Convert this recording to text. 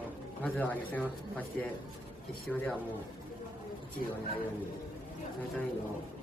まずは予選を突破して、決勝ではもう1位を狙うように、そのためにも。